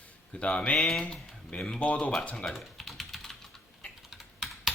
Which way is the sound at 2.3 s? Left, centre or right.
Centre.